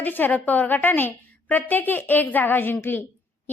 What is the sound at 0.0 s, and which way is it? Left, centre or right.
A woman's voice, left.